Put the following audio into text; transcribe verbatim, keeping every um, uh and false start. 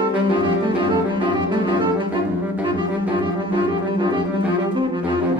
(no speech)